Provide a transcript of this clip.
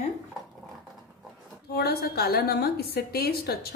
थोड़ा सा काला नमक, इससे टेस्ट अच्छा।